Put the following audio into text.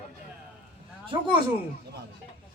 શું કહું છું?